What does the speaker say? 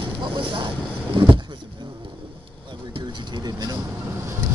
What was that? That was a minnow. A regurgitated minnow.